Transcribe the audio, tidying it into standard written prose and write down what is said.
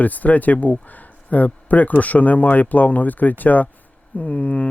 33-й був. Прикро, що немає плавного відкриття.